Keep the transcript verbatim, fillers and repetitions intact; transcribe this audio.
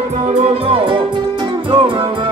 Народного.